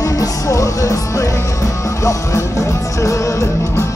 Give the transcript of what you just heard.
Ușor despre ea pe munți.